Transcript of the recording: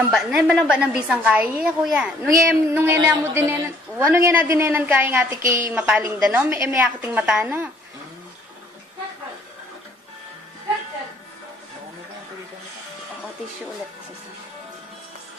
Malambat na, malambat nang bisang kaya, kuya. Nung e na mu dinenan, wa, nung e na dinenan kaya ing ati kay mapaling danum, e meyakit ing mata na. Oo, tissue ulit, sis.